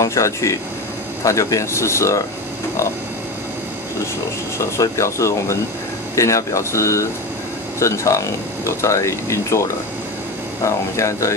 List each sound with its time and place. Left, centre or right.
0.0 s speech: left
4.6 s speech: left